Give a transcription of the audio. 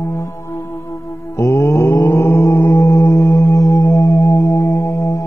Om.